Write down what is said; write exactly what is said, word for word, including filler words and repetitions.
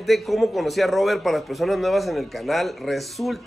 ¿Cómo conocí a Robert? Para las personas nuevas en el canal, resulta